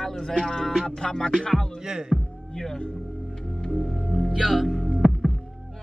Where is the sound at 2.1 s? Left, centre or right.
Centre.